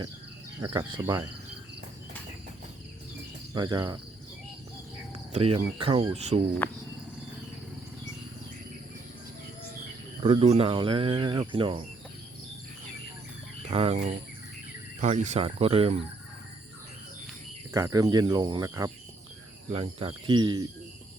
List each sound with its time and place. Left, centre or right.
0.7 s speech: centre
3.5 s speech: centre
5.3 s speech: right
6.6 s cricket: centre
10.2 s speech: right
13.7 s speech: right
17.7 s speech: centre